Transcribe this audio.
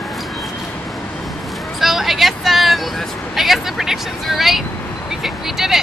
So I guess the predictions were right. We did it.